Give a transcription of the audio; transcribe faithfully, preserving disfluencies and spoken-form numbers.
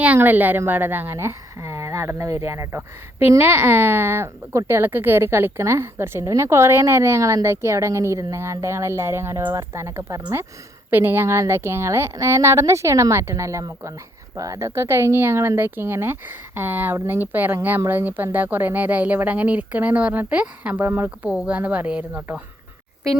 ഞങ്ങളെല്ലാവരും പാടെ അങ്ങനെ നടന്ന് വരികയാണ് കേട്ടോ. പിന്നെ കുട്ടികളൊക്കെ കയറി കളിക്കണ കുറച്ചുണ്ട്. പിന്നെ കുറേ നേരം ഞങ്ങൾ എന്താക്കി അവിടെ അങ്ങനെ ഇരുന്ന് കണ്ട് ഞങ്ങളെല്ലാവരും അങ്ങനെ വർത്താനമൊക്കെ പറഞ്ഞ് പിന്നെ ഞങ്ങളെന്താക്കി, ഞങ്ങൾ നടന്ന ക്ഷീണം മാറ്റണമല്ലോ നമുക്കൊന്ന്. അപ്പോൾ അതൊക്കെ കഴിഞ്ഞ് ഞങ്ങളെന്താക്കി ഇങ്ങനെ അവിടെ നിന്ന് ഇനിയിപ്പോൾ ഇറങ്ങുക, നമ്മൾ ഇനിയിപ്പോൾ എന്താ കുറേ നേരമായില്ലേ ഇവിടെ അങ്ങനെ ഇരിക്കണേന്ന് പറഞ്ഞിട്ട് അപ്പോൾ നമ്മൾക്ക് പോകുകയെന്ന് പറയായിരുന്നു കേട്ടോ. പിന്നെ.